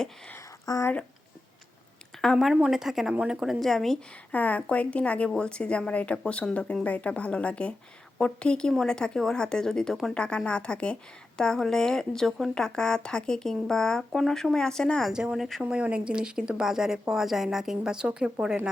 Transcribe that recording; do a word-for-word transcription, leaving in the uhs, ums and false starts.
আর আমার মনে থাকে না, মনে করেন যে আমি কয়েকদিন আগে বলছি যে আমার এটা পছন্দ কিংবা এটা ভালো লাগে, ওর ঠিকই মনে থাকে। ওর হাতে যদি তখন টাকা না থাকে, তাহলে যখন টাকা থাকে কিংবা কোনো সময় আছে না যে অনেক সময় অনেক জিনিস কিন্তু বাজারে পাওয়া যায় না কিংবা চোখে পড়ে না।